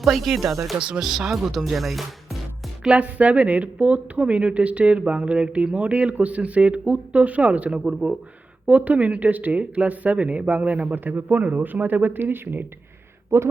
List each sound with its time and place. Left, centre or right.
0.0 s speech: centre
0.8 s speech: centre
1.0 s speech: centre
2.8 s a woman's voice: centre